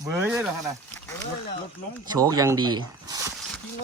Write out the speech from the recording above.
เบอร์เยอะเหรอนะ โช้คยังดี